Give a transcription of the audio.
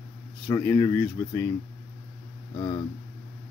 Certain interviews with him.